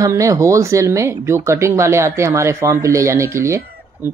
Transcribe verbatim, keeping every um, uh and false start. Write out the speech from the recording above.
हमने होलसेल में जो कटिंग वाले आते हैं हमारे फार्म पे ले जाने के लिए।